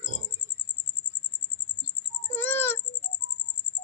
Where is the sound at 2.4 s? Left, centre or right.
Centre.